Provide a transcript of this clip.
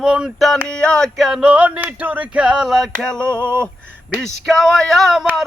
মনটা নিয়া কেন নিঠুর খেলা খেলো, বিষ খাওয়াই আমার।